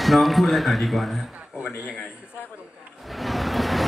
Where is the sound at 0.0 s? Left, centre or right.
Centre.